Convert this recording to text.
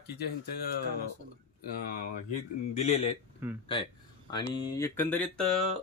बाकीचे ह्यांच्या हे दिलेले आहेत काय आणि एकंदरीत.